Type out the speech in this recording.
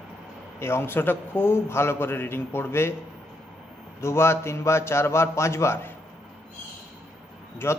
এই অংশটা খুব ভালো করে রিডিং পড়বে, দুবার, তিনবার, চারবার, পাঁচবার। যত।